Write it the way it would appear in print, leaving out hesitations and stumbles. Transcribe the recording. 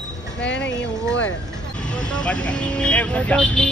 नहीं, वो है। Photo please.